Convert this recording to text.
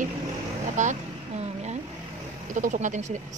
Dapat, yan. Itutusok natin.